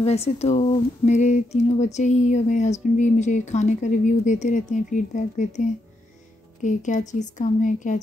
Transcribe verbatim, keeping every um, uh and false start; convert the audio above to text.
वैसे तो मेरे तीनों बच्चे ही और मेरे हस्बैंड भी मुझे खाने का रिव्यू देते रहते हैं, फीडबैक देते हैं कि क्या चीज़ कम है, क्या।